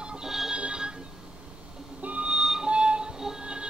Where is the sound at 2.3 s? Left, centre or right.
Centre.